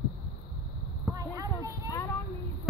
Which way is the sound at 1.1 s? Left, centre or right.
Centre.